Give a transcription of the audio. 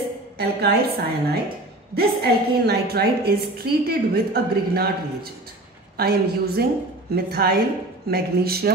Alkyl cyanide. This alkane nitride is treated with a Grignard reagent. I am using methyl magnesium.